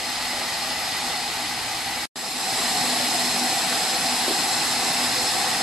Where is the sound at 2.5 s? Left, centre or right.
Centre.